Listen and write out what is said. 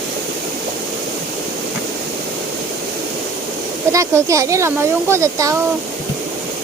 Puas tas kawg kiag dej los mas zoo nkauj tas tas.